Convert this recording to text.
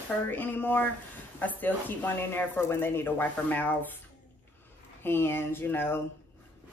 Her anymore. I still keep one in there for when they need to wipe her mouth, hands, you know.